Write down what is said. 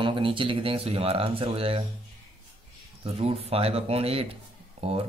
दोनों के नीचे लिख देंगे तो ये हमारा आंसर हो जाएगा। तो √5/8 और।